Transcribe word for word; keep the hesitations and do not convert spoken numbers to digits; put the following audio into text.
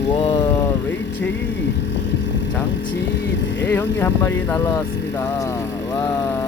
와, 웨이체이 장치 대형이 한 마리 날라왔습니다. 와.